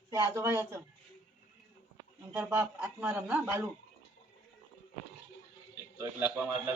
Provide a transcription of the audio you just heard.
ते आजोबा याचं, नंतर बाप आत्माराम ना बालू. एक तो एक लकवा मारला.